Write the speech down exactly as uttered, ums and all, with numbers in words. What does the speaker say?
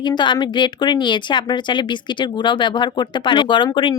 কিন্তু আমি গ্রেট করে নিয়েছি, আপনারা চাইলে বিস্কিটের গুঁড়াও ব্যবহার করতে পারেন। গরম করে।